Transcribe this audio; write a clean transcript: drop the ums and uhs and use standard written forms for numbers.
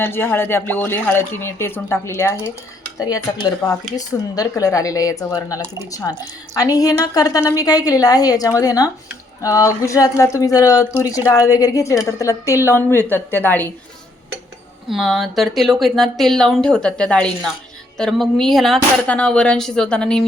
जी हळद आहे आपली ओली हळद, ती मी टेचून टाकलेली आहे. तर याचा कलर पहा, किती सुंदर कलर आलेला आहे याचा वरणाला, किती छान. आणि हे ना करताना मी काय केलेलं आहे याच्यामध्ये ना, गुजरातला तुम्ही जर तुरीची डाळ वगैरे घेतली ना, तर त्याला तेल लावून मिळतात त्या डाळी. तर ते लोक आहेत ना तेल लावून ठेवतात त्या डाळींना. तर मग मी ह्याला करताना वरण शिजवताना नेहमी.